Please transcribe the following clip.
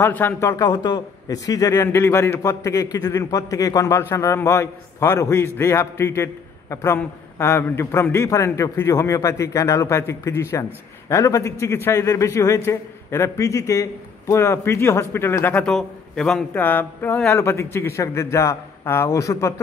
Convulsion তড়কা হতো। Caesarean ডেলিভারির পর থেকে কিছুদিন পর থেকে কনভালশন আরম্ভ হয়, for which they have treated from different homeopathic and allopathic physicians. Allopathic চিকিৎসা এদের বেশি হয়েছে। এরা পিজি হসপিটালে দেখাতো এবং অ্যালোপ্যাথিক চিকিৎসকদের যা ওষুধপত্র।